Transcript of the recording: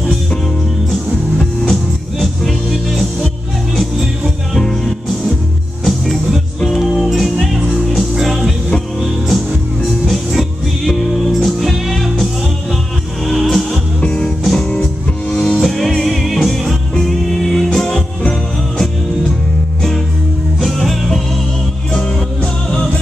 Without you. This emptiness won't let me live without you. This loneliness inside me calling makes me feel half alive. Baby, I need your loving. Got to have all your loving.